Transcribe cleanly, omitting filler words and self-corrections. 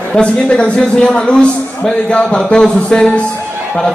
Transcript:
La siguiente canción se llama Luz, va dedicada para todos ustedes. Para